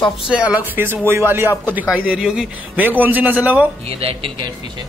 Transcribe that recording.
सबसे अलग फिश वही वाली आपको दिखाई दे रही होगी। भैया कौन सी नस्ल है वो? ये red tell catfish है।